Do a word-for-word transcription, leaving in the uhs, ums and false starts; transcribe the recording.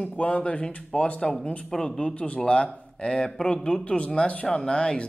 Em quando a gente posta alguns produtos lá, é, produtos nacionais.